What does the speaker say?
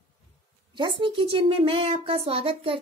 रश्मि kitchen में मैं आपका स्वागत करती।